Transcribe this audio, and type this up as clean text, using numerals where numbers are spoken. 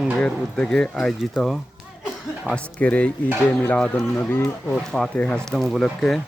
সংঘের উদ্যোগে আয়োজিত আজকের এই ঈদে মিলাদুন্নবী ও ফাতেহ হাসদাম উপলক্ষে।